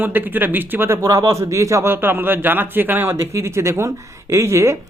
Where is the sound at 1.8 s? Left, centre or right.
Right.